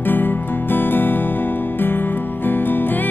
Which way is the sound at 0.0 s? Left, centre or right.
Left.